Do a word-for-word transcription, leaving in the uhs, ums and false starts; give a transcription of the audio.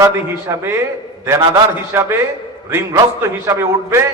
হিসাবে, দেনাদার হিসাবে, ঋণগ্রস্ত হিসাবে উঠবে।